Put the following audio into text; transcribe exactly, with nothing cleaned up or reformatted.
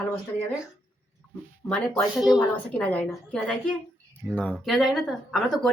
ভালোবাসা থেকে যাবে। মানে পয়সা দিয়ে ভালোবাসা কেনা যায় না। কেনা যায় কি? না। কেনা যায় না তো। আমরা তো।